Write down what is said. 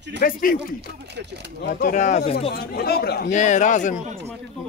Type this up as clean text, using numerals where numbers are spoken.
Bez piłki! A to razem. No dobra. Nie, razem.